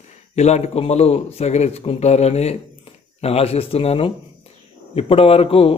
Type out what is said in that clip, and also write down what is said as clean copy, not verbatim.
ఇలాంటి కొమ్మలు సేకరించుకుంటారని ఆశిస్తున్నాను. ఇప్పటి వరకు.